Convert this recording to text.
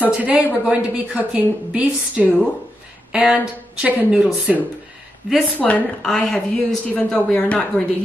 So today we're going to be cooking beef stew and chicken noodle soup. This one I have used, even though we are not going to